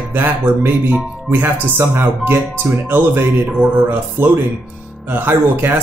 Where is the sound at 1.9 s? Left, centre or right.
Right.